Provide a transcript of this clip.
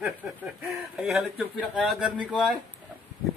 Ay, halit yung pinakagar ni ko ay.